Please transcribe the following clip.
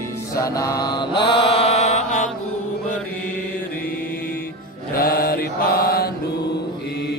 Sanalah aku berdiri dari pandu.